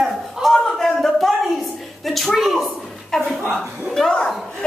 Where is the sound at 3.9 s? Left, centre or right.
Centre.